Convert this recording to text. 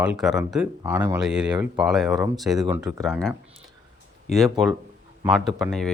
பால் கறந்து ஆனைமலை ஏரியாவில் பால் வியாபாரம் செய்து கொண்டிருக்கிறாங்க. இதேபோல் மாட்டுப்பண்ணை.